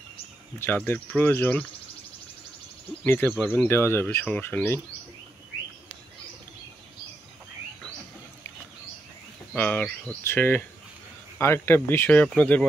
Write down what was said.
যাদের প্রয়োজন নিতে পারবেন, দেওয়া যাবে, সমস্যা নেই। আর হচ্ছে আরেকটা বিষয় আপনাদের।